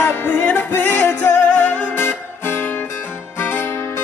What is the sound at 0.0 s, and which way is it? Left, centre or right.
Music, left.